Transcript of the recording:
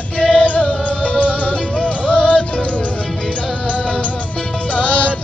केरो।